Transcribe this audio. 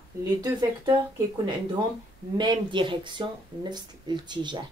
Les deux vecteurs كيكون عندهم même direction، نفس الاتجاه.